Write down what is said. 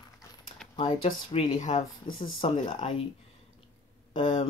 I just really have, this is something that I